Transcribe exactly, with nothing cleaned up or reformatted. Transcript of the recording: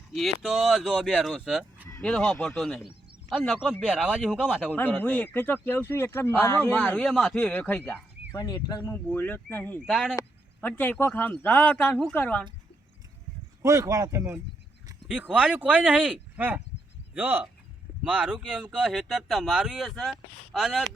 એ તો જો બેરો છે, એ તો હોભળતો નહીં. અને નકો બેરાવાજી હું કામ માથા પણ હું એક તો કેવું છું એટલે જ મારે આમાં મારું એ માથું એ ખાઈ જા. પણ એટલે જ હું બોલ્યો જ નહીં. તાણે. પણ તે કોક સમજાવો તાર શું કરવાનું? કોઈ ખોળા તમે? શીખવાડ્યું કોઈ નહીં. હા. જો મારું કેમ કે હેતર તમારું એ છે અને.